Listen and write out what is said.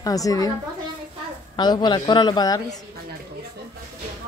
Así dijo. A dos por la cora los va a dar. A las 12.